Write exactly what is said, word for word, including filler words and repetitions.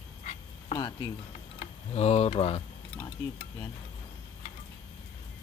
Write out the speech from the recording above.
Mati. Ora. Mati ben.